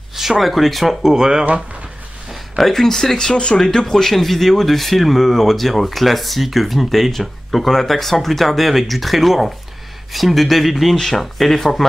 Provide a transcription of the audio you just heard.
Sur la collection horreur, avec une sélection sur les deux prochaines vidéos de films, on va dire classiques, vintage. Donc on attaque sans plus tarder avec du très lourd. Film de David Lynch, Elephant Man.